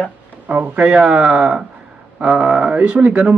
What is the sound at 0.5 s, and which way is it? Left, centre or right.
Speech, right.